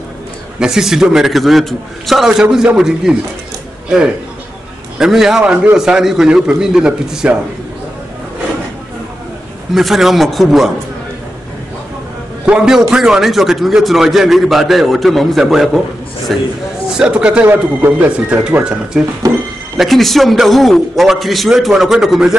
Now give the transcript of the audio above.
Na sisi ndio maelekezo yetu. Swala la uchaguzi jambo jingine. Na mimi hawa ndio sahani iko nyeupe, mimi ndio napitisha hawa. Mmefanya mambo makubwa. Kuambia ukweli wa wananchi, wakati mwingine tunawajenga ili baadaye watoe maamuzi ambayo yako sahihi. Sisi hatukatae watu kugombea, si utaratibu wa chama chetu. Lakini sio muda huu wawakilishi wetu wanakwenda kumezea.